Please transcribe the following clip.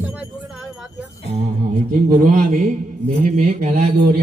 තමයි දුවගෙන ආවේ මහත්තයා. ආහා ඉතින් ගුරුහාමි මෙහෙ මේ කැලෑගෝරිය.